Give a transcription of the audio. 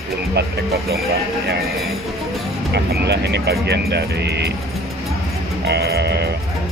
24 ekor domba yang alhamdulillah ini bagian dari.